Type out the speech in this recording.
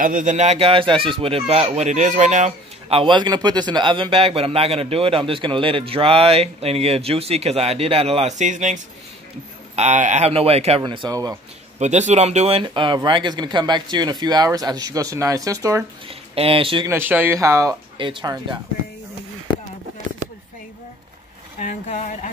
Other than that, guys, that's just what it is right now. I was gonna put this in the oven bag, but I'm not gonna do it. I'm just gonna let it dry and get juicy because I did add a lot of seasonings. I have no way of covering it, so oh well. But this is what I'm doing. Veronica's gonna come back to you in a few hours after she goes to the 9 cent store, and she's gonna show you how it turned out. Pray that you bless us with favor, and God, I